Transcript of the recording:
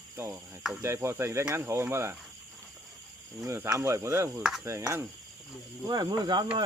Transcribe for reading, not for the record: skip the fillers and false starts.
ต้องให้เข้าใจ พอใช้แรงงานเขาแม่นบ่ล่ะ มื้อ 300 หมดเด้อ ผู้ใช้งาน โอ้ย มื้อ 300